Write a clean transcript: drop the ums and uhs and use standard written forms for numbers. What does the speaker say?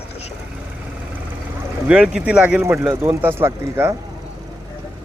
वेळ किती लागेल म्हटलं? 2 तास लागतील का?